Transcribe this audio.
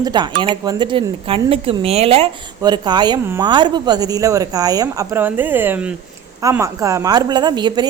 வந்துட்டான். எனக்கு வந்துட்டு கண்ணுக்கு மேலே ஒரு காயம், மார்பு பகுதியில் ஒரு காயம், அப்புறம் வந்து ஆமாம், மார்பில் தான் மிகப்பெரிய.